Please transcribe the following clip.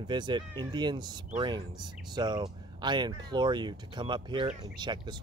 Visit Indian Springs. So I implore you to come up here and check this.